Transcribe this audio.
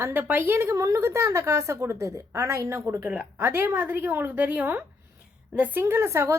அந்த பையனுக்கு முன்னுக்கு தான் அந்த காசை கொடுத்தது. ஆனால் இன்னும் கொடுக்கல. அதே மாதிரிக்கு உங்களுக்கு தெரியும், இந்த சிங்கள.